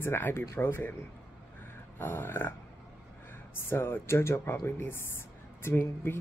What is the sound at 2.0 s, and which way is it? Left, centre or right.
Speech, left.